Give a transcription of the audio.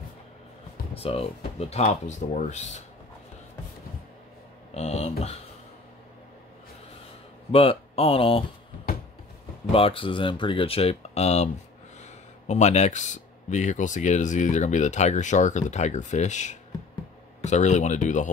So the top was the worst. But all in all, box is in pretty good shape. One of my next vehicles to get is either going to be the Tiger Shark or the Tiger Fish, because I really want to do the whole